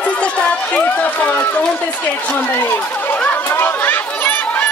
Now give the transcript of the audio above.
Jetzt ist der Startschuss erfolgt und es geht schon dahin.